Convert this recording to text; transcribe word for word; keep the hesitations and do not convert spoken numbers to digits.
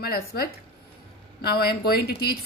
Aswath. Now I am going to teach.